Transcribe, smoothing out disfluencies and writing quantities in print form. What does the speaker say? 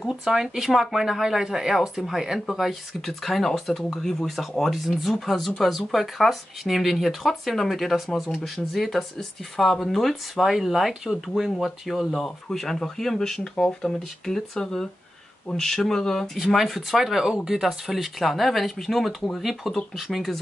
Gut sein. Ich mag meine Highlighter eher aus dem High-End-Bereich. Es gibt jetzt keine aus der Drogerie, wo ich sage, oh, die sind super, super, super krass. Ich nehme den hier trotzdem, damit ihr das mal so ein bisschen seht. Das ist die Farbe 02 Like You're Doing What You Love. Tue ich einfach hier ein bisschen drauf, damit ich glitzere und schimmere. Ich meine, für 2, 3 Euro geht das völlig klar, ne? Wenn ich mich nur mit Drogerieprodukten schminke, so.